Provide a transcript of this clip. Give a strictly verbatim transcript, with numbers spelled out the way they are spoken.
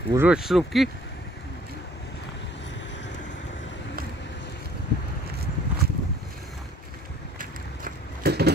Włożyłeś śrubki?